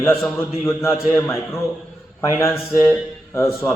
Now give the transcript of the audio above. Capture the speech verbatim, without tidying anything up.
મહિલા સમૃદ્ધિ યોજના છે, માઇક્રો ફાઇનાન્સ છે, અ, સ્વા.